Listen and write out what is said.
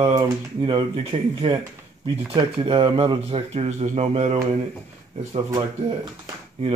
You know, you can't be detected, metal detectors. There's no metal in it and stuff like that.